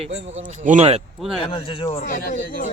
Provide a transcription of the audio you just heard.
उन्हाळ्यात. उन्हाळ्यात.